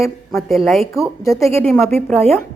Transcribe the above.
ಮತ್ತು ಲೈಕು, ಜೊತೆಗೆ ನಿಮ್ಮ ಅಭಿಪ್ರಾಯ.